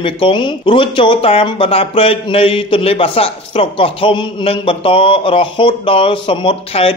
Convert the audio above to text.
មេគង្គ រួចចូលតាមបណ្ដាព្រែកនៃទន្លេបាសាក់ ស្រុកកោះធំ និងបន្តរហូតដល់សមុទ្រខេត្ត។